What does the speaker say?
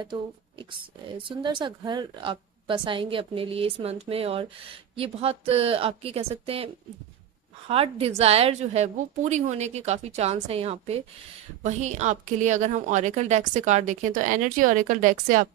तो एक सुंदर सा घर आप बसाएंगे अपने लिए इस मंथ में, और ये बहुत आपकी कह सकते हैं हार्ट डिज़ायर जो है वो पूरी होने के काफ़ी चांस है यहाँ पे। वहीं आपके लिए अगर हम ऑरेकल डेक से कार्ड देखें तो energy oracle deck से आप।